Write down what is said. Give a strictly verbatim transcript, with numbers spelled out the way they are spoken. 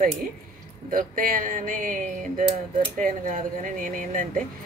దొరుకుతాయని దొ- దొరకాయని కాదు, కానీ నేను ఏంటంటే.